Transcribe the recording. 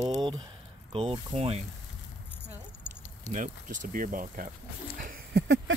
Old gold coin. Really? Nope, just a beer bottle cap.